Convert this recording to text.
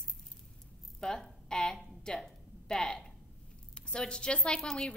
B, E, D, bed. So it's just like when we